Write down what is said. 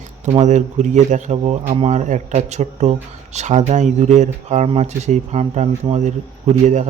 তোমাদের ঘুরিয়ে দেখাবো। আমার একটা ছোট্ট সাদা ইঁদুরের ফার্ম আছে, সেই ফার্মটা আমি তোমাদের ঘুরিয়ে দেখাবো।